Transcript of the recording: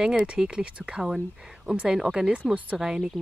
Stängel täglich zu kauen, um seinen Organismus zu reinigen.